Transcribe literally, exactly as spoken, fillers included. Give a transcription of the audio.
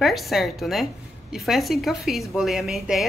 Certo, né? E foi assim que eu fiz, bolei a minha ideia.